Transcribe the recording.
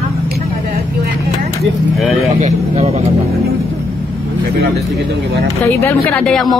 Kita nggak ada Q&A ya. Ya. Oke, nggak apa-apa, nggak apa-apa. Saya update sedikit dong gimana? Kak Ibel mungkin ada yang mau.